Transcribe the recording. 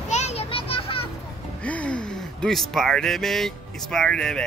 Do Spider-Man, Spider-Man.